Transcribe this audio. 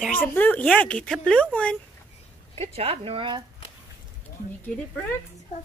There's a blue. Yeah, get the blue one. Good job, Nora. Can you get it, Brooks?